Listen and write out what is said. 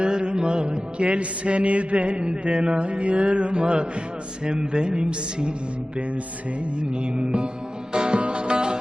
Ayırma, gel seni benden ayırma. Sen benimsin, ben seninim.